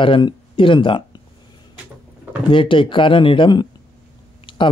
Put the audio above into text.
இருந்தான். வேட்டைக்காரனிடம்.